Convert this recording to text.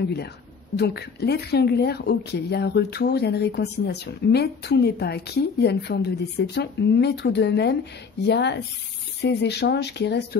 Donc les triangulaires, ok, il y a un retour, il y a une réconciliation, mais tout n'est pas acquis, il y a une forme de déception, mais tout de même, il y a ces échanges qui restent.